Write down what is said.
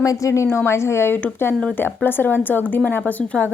मैत्रिणींनो, माझ्या या यूट्यूब चॅनलवरती आपलं सर्वांचं अगदी मनापासून स्वागत.